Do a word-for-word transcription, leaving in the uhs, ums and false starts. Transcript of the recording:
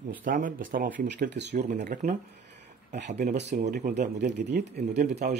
مستعمل، بس طبعا في مشكلة السيور من الركنه. حبينا بس نوريكم ده موديل جديد، الموديل بتاعه.